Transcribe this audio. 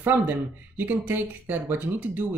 From them, you can take that what you need to do